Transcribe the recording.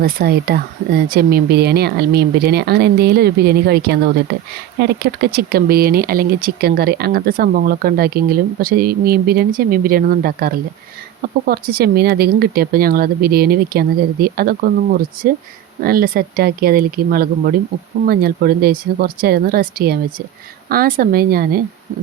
ദിവസമായിട്ടാണ് ചെമ്മീൻ ബിരിയാണി അല്ലെങ്കിൽ മീൻ ബിരിയാണി അങ്ങനെ എന്തെങ്കിലും ഒരു ബിരിയാണി കഴിക്കാൻ തോന്നിയിട്ട്. ഇടയ്ക്കിടയ്ക്ക് ചിക്കൻ ബിരിയാണി അല്ലെങ്കിൽ ചിക്കൻ കറി അങ്ങനത്തെ സംഭവങ്ങളൊക്കെ ഉണ്ടാക്കിയെങ്കിലും പക്ഷേ ഈ മീൻ ബിരിയാണി ചെമ്മീൻ ബിരിയാണി ഒന്നും ഉണ്ടാക്കാറില്ല. അപ്പോൾ കുറച്ച് ചെമ്മീൻ അധികം കിട്ടിയപ്പോൾ ഞങ്ങളത് ബിരിയാണി വെക്കാമെന്ന് കരുതി അതൊക്കെ ഒന്ന് മുറിച്ച് നല്ല സെറ്റാക്കി അതിലേക്ക് മുളകും പൊടിയും ഉപ്പും മഞ്ഞൾപ്പൊടിയും തേച്ച് കുറച്ച് നേരം ഒന്ന് റെസ്റ്റ് ചെയ്യാൻ വെച്ച്. ആ സമയം ഞാൻ